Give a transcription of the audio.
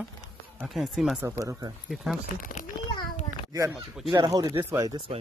I can't see myself, but okay. You can't see? You gotta hold it this way, this way.